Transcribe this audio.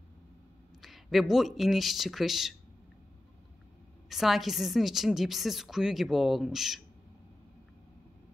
Ve bu iniş çıkış sanki sizin için dipsiz kuyu gibi olmuş.